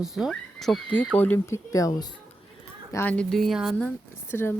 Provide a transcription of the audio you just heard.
Çok büyük olimpik bir havuz. Yani dünyanın sıralı.